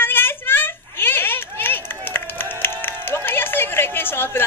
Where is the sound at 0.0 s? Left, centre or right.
Left.